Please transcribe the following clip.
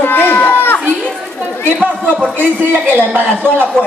Que ella. ¿Sí? ¿Qué pasó? ¿Por qué dice ella que la embarazó a la fuerza?